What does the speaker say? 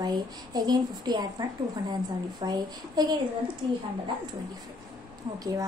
Again 50 add பண்ண 275. Again இது வந்து 325. ஓகேவா?